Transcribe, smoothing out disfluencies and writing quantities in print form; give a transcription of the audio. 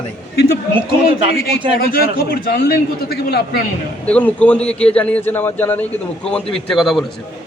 কিন্তু মুখ্যমন্ত্রী এই পরাজয়ের খবর জানলেন কোথা থেকে বলে আপনার মনে হয়? দেখুন, মুখ্যমন্ত্রীকে কে জানিয়েছেন আমার জানা নেই, কিন্তু মুখ্যমন্ত্রী মিথ্যে কথা বলেছেন।